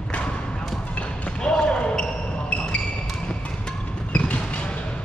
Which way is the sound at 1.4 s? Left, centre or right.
Left.